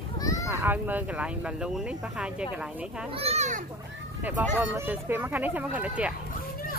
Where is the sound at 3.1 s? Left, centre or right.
Right.